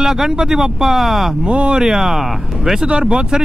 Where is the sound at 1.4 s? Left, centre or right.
Right.